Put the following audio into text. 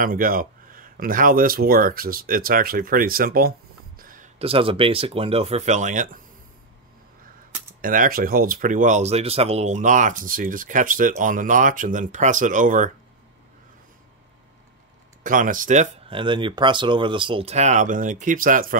Ago. And how this works is it's actually pretty simple. Just has a basic window for filling it. And it actually holds pretty well. They just have a little notch, and so you just catch it on the notch and then press it over kind of stiff, and then you press it over this little tab, and then it keeps that from